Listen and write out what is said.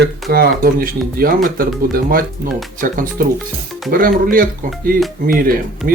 Яка зовнішній діаметр буде мати, ну, ця конструкція. Беремо рулетку і міряємо.